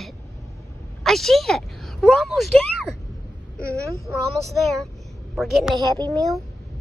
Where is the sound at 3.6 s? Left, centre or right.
Centre.